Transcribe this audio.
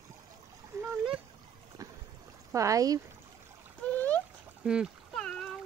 5।